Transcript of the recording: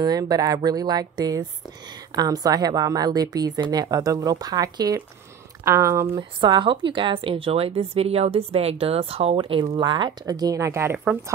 But I really like this. So I have all my lippies in that other little pocket. So I hope you guys enjoyed this video. This bag does hold a lot. Again, I got it from